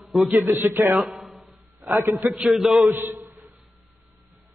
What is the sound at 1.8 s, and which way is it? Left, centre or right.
Speech, right.